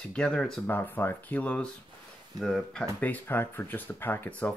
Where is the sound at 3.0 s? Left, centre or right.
Left.